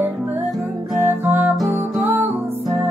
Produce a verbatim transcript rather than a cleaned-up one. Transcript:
Бүгінгі қабыл болсын.